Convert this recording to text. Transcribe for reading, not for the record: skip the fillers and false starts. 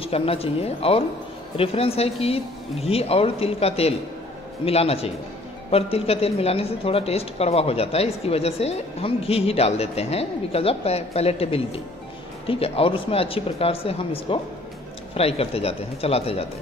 करना चाहिए। और रेफरेंस है कि घी और तिल का तेल मिलाना चाहिए, पर तिल का तेल मिलाने से थोड़ा टेस्ट कड़वा हो जाता है, इसकी वजह से हम घी ही डाल देते हैं because of palatability, ठीक है। और उसमें अच्छी प्रकार से हम इसको फ्राई करते जाते हैं, चलाते जाते हैं।